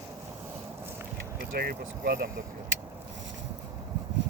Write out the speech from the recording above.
Poczekaj, bo składam dopiero.